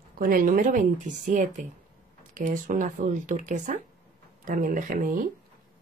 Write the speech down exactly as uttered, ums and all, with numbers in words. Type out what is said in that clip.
Con el número veintisiete, que es un azul turquesa, también de G M I.